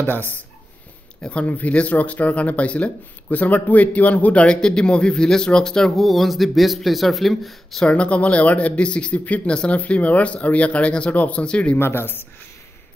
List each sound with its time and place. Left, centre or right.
0.0 s speech: left; by 7.8 s centre
7.8 s speech: centre
11.8 s speech: left